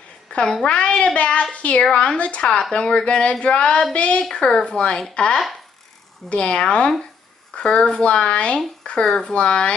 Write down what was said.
Come right about here on the top, and we're going to draw a big curved line up, down, curved line, curved line.